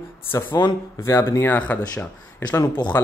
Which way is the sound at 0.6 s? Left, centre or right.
Left.